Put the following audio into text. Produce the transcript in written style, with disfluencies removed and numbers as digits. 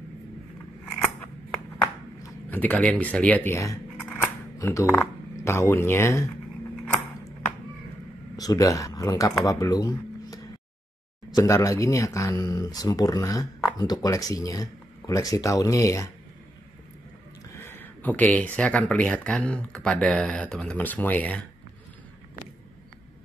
Nanti kalian bisa lihat ya, untuk tahunnya sudah lengkap apa belum. Sebentar lagi nih akan sempurna untuk koleksinya, koleksi tahunnya ya. Oke, saya akan perlihatkan kepada teman-teman semua ya.